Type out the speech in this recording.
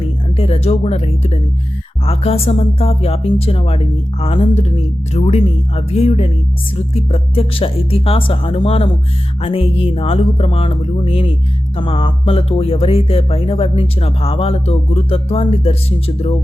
అంటే రజోగుణ రహితుడని, ఆకాశమంతా వ్యాపించిన వాడిని, ఆనందుడిని, ధ్రువుడిని, అవ్యయుడని, శృతి ప్రత్యక్ష ఇతిహాస అనుమానము అనే ఈ నాలుగు ప్రమాణములు నేనే. తమ ఆత్మలతో ఎవరైతే పైన వర్ణించిన భావాలతో గురుతత్వాన్ని దర్శించుదురో.